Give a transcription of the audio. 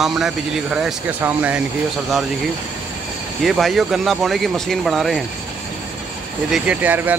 सामने बिजली घर है, इसके सामने है इनकी सरदार जी की। ये भाइयों गन्ना बोने की मशीन बना रहे हैं। ये देखिए टायर वायर।